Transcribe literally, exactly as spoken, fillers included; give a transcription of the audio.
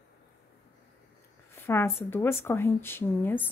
Faça duas correntinhas.